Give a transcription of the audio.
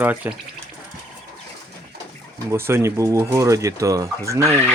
Бо сьогодні був у городі, то знову.